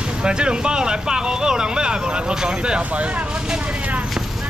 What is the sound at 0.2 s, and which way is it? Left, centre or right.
Speech, right.